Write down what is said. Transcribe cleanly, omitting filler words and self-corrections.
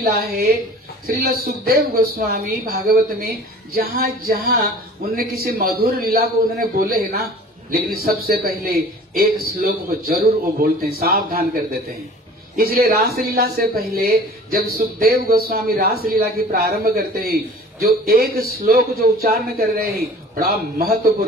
है श्रील सुखदेव गोस्वामी भागवत में जहां जहां उन्होंने किसी मधुर लीला को उन्होंने बोले है ना, लेकिन सबसे पहले एक श्लोक को जरूर वो बोलते हैं, सावधान कर देते हैं। इसलिए रासलीला से पहले जब सुखदेव गोस्वामी रासलीला की प्रारंभ करते हैं, जो एक श्लोक जो उच्चारण कर रहे हैं बड़ा महत्वपूर्ण।